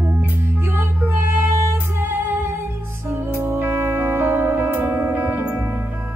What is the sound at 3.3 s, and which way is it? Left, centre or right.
Music, right.